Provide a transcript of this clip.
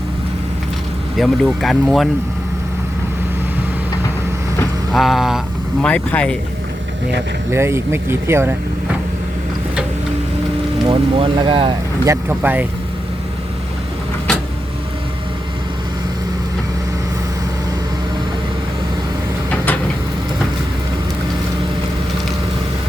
เดี๋ยวมาดูการม้วน ไม้ไผ่ นี่ครับเหลืออีกไม่กี่เที่ยวนะ ม้วนม้วนแล้วก็ยัดเข้าไป